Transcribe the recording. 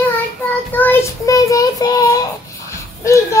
आता तो इसमें।